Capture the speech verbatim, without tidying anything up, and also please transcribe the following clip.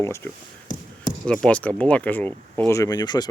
Повністю. Запаска була, кажу, положи мені в щось.